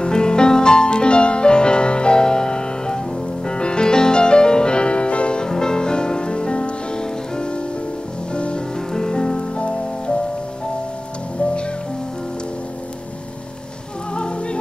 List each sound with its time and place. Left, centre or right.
0.0 s music: left
5.4 s music: left
8.9 s music: left
14.1 s music: left